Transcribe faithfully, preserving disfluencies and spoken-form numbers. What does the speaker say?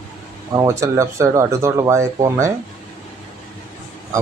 మనం వచ్చిన left side అరటి తోటలు బాగా ఎక్కువ ఉన్నాయి.